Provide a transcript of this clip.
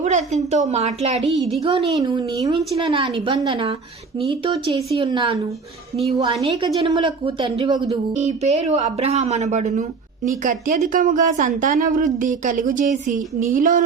దేవుడు అతనితో మాట్లాడి, ఇదిగో నేను నియమించిన నా నిబంధన నీతో చేసి ఉన్నాను. నీవు అనేక జనములకు తండ్రివగుదువు. నీ పేరు అబ్రహామనబడును. నీకు అత్యధికముగా సంతాన వృద్ధి కలుగుజేసి నీలో